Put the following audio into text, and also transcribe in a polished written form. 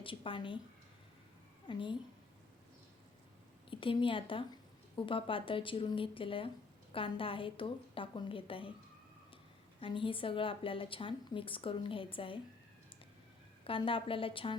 पाने आणि इथे मी आता उभा पातळ चिरून घेतलेला कांदा आहे तो टाकून घेत आहे आणि हे सगळं आपल्याला छान मिक्स करून घ्यायचं आहे. कांदा आपल्याला छान.